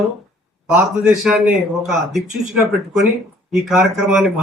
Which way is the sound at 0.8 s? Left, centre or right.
Centre.